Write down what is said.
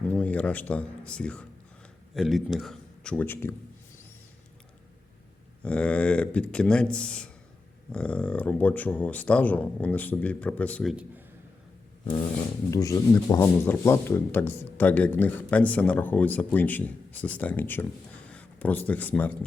Ну і решта всіх елітних чувачків. Під кінець робочого стажу вони собі приписують дуже непогану зарплату, так як в них пенсія нараховується по іншій системі, чим простих смертних.